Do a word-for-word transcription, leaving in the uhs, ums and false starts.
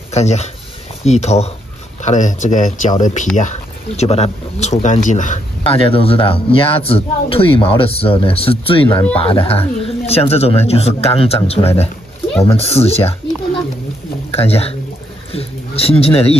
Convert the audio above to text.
看一下，一头它的这个脚的皮啊，就把它搓干净了。大家都知道，鸭子褪毛的时候呢，是最难拔的哈。像这种呢，就是刚长出来的，我们试一下，看一下，轻轻的一。